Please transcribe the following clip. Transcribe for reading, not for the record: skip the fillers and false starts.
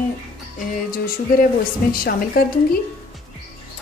जो शुगर है वो इसमें शामिल कर दूँगी।